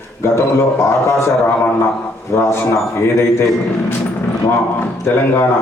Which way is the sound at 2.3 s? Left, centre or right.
Left.